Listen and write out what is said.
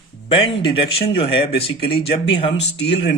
Bend deduction जो है basically जब भी हम स्टील।